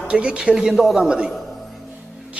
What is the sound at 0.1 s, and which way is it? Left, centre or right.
Speech, centre.